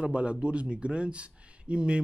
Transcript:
trabalhadores migrantes e membros.